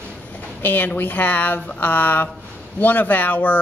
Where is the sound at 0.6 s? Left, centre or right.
Left.